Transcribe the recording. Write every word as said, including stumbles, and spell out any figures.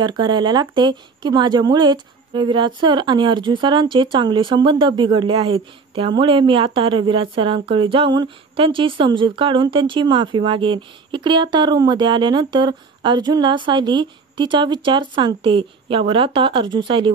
विचार करायला लागते की माझ्यामुळेच रविराज सर आणि अर्जुन सरांचे चांगले संबंध बिघडले आहेत, त्यामुळे मी आता रविराज सरांकडे जाऊन त्यांची समजूत काढून त्यांची माफी मागेन. इकडे आता रूममध्ये आल्यानंतर अर्जुनला सायली तिचा विचार सांगते. यावर आता अर्जुन सायली.